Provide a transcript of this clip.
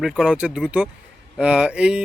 করা হচ্ছে দ্রুত। এই।